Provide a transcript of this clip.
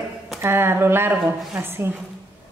A lo largo, así.